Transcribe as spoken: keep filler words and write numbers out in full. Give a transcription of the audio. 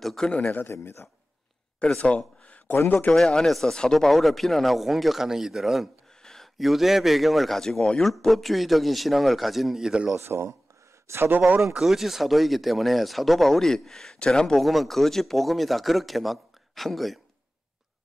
더 큰 은혜가 됩니다. 그래서 고린도 교회 안에서 사도 바울을 비난하고 공격하는 이들은 유대 배경을 가지고 율법주의적인 신앙을 가진 이들로서 사도 바울은 거짓 사도이기 때문에 사도 바울이 전한 복음은 거짓 복음이다, 그렇게 막 한 거예요.